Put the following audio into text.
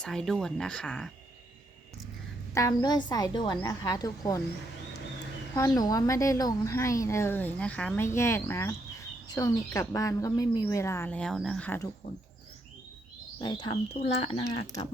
สายด่วนนะคะ ตามด้วยสายด่วนนะคะทุกคน เพราะหนูว่าไม่ได้ลงให้เลยนะคะ ไม่แยกนะ ช่วงนี้กลับบ้านก็ไม่มีเวลาแล้วนะคะ ทุกคน ไปทำธุระนะคะกลับ